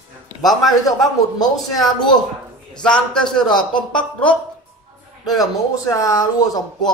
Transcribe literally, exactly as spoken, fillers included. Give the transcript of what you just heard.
Và hôm nay giới thiệu bác một mẫu xe đua Giant tê xê rờ Compact Road. Đây là mẫu xe đua dòng cuộc.